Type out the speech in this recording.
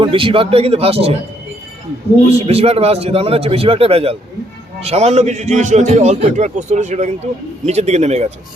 বেশিরভাগটাই কিন্তু ভাসছে, বেশিরভাগটা ভাসছে, তার মানে হচ্ছে বেশিরভাগটা ভেজাল। সামান্য কিছু জিনিস রয়েছে, অল্প একটু পোস্ত রয়েছে, সেটা কিন্তু নিচের দিকে নেমে গেছে।